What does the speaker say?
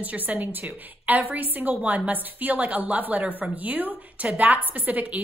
You're sending to. Every single one must feel like a love letter from you to that specific